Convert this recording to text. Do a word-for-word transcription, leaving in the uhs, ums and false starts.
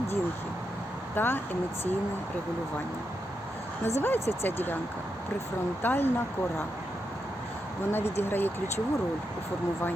Поведінки та емоційне регулювання. Називається ця ділянка префронтальна кора. Вона відіграє ключову роль у формуванні.